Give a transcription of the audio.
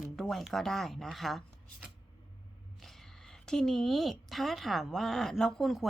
ด้วยก็ได้นะคะ ทีนี้ถ้าถามว่าแล้วคุณควร